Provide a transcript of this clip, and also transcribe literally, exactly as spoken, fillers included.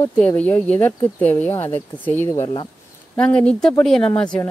தேவையோ எதற்கு தேவையோ அதற்கு செய்து வரலாம். நாங்கள் நித்தப்படி என்னம்மா செய்யணும்?